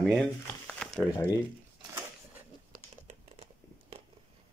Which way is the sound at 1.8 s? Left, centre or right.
Centre.